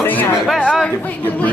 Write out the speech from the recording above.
But Wait.